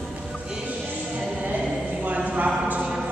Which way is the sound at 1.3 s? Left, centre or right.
Right.